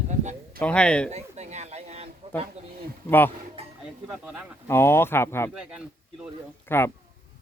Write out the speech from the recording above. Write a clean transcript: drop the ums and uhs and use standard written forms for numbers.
ต้องให้ ได้งานหลายงานรถน้ำก็มี บอก ไอ้ที่ว่าต่อน้ำอ่ะ อ๋อครับครับ อยู่ใกล้กันกิโลเดียว ครับ